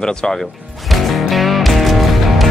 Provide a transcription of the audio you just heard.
Wrocławiu.